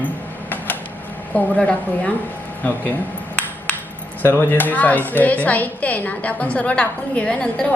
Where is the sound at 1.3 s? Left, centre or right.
Centre.